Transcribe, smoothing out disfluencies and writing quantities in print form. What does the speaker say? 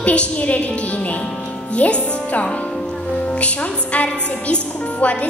Pieśni religijnej. Jest to ksiądz arcybiskup Władysław.